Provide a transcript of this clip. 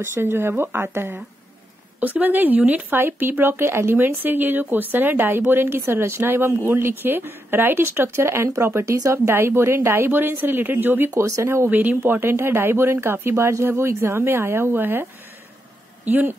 Question जो है वो आता है। उसके बाद guys unit 5 P block के एलिमेंट से ये जो क्वेश्चन है, डाइबोरेन की संरचना एवं गुण लिखिए, write structure and properties of diborane. Diborane से रिलेटेड जो भी क्वेश्चन है वो वेरी इंपॉर्टेंट है। डाइबोरेन काफी बार जो है वो एग्जाम में आया हुआ है।